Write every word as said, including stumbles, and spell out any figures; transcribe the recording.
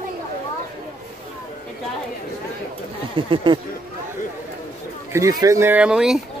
It does. Can you fit in there, Emily?